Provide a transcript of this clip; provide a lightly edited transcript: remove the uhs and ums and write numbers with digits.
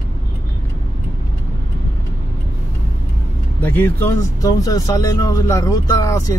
De aquí entonces sale la ruta.